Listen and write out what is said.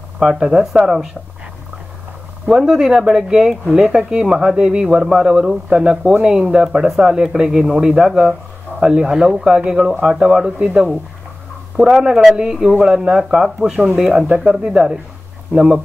ಪಾಠದ ಸಾರಾಂಶ. ಒಂದು ದಿನ ಬೆಳಗ್ಗೆ ಲೇಖಕಿ ಮಹಾದೇವಿ ವರ್ಮಾರವರು ತನ್ನ ಕೋಣೆಯಿಂದ ಪಡಸಾಲೆಯ ಕಡೆಗೆ ನೋಡಿದಾಗ ಅಲ್ಲಿ ಹಲವು ಕಾಗೆಗಳು ಆಟವಾಡುತ್ತಿದ್ದವು. ಪುರಾಣಗಳಲ್ಲಿ ಇವುಗಳನ್ನು ಕಾಕ್ಭುಶುಂಡಿ ಅಂತ ಕರೆದಿದ್ದಾರೆ. ನಮ್ಮ